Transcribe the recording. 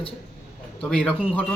তবে এরকম ঘটনা।